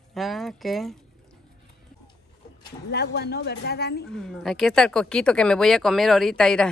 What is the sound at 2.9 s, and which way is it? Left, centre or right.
Speech, left.